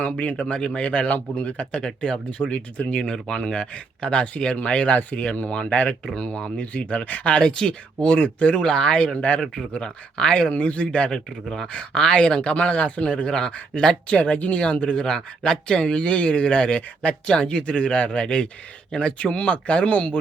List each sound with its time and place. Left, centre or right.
0.0 s speech: left
0.4 s speech: centre
7.4 s speech: centre
10.5 s speech: left